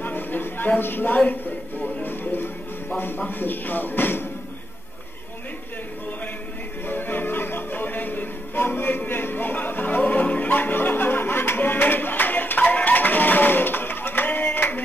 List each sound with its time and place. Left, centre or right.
0.0 s a sound: left
1.1 s speech: left
2.0 s speech: left
6.9 s music: left
10.5 s music: left
14.5 s clapping: left